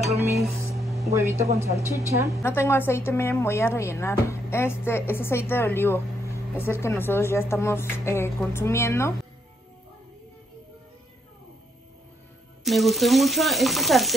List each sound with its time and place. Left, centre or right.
0.0 s a sound: centre
2.0 s a woman's voice: centre
2.4 s a woman's voice: centre
12.6 s speech: centre